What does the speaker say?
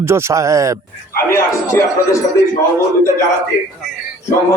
সাহেব। আমি আসছি আপনাদের সাথে সহমর্মিতা জানাতে।